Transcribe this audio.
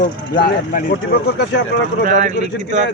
মানে কর্তৃপক্ষের কাছে আপনারা কোনো দাবি করেছেন কিনা?